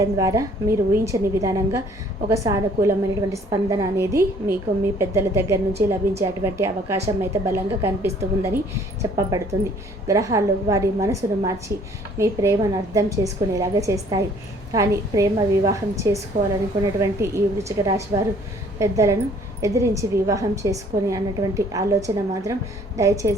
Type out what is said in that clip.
ద్వారా మీరు ఊహించని విధానంగా ఒక సానుకూలమైనటువంటి స్పందన అనేది మీకు మీ పెద్దల దగ్గర నుంచి లభించేటువంటి అవకాశం అయితే బలంగా కనిపిస్తూ ఉందని చెప్పబడుతుంది. గ్రహాలు వారి మనసును మార్చి మీ ప్రేమను అర్థం చేసుకునేలాగా చేస్తాయి. కానీ ప్రేమ వివాహం చేసుకోవాలనుకున్నటువంటి ఈ వృశ్చిక రాశి వారు పెద్దలను ఎదిరించి వివాహం చేసుకొని అన్నటువంటి ఆలోచన మాత్రం దయచేసి.